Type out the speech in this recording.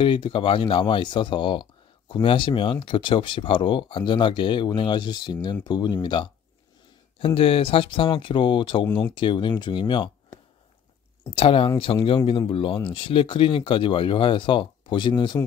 트레이드가 많이 남아 있어서 구매하시면 교체 없이 바로 안전하게 운행하실 수 있는 부분입니다. 현재 44만 킬로 조금 넘게 운행 중이며 차량 정정비는 물론 실내 클리닝까지 완료하여서 보시는 순간.